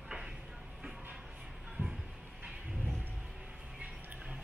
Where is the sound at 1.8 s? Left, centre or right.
Right.